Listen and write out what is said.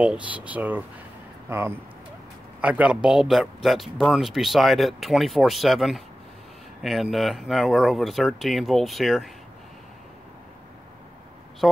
Volts. So I've got a bulb that burns beside it 24/7, and now we're over to 13 volts here. So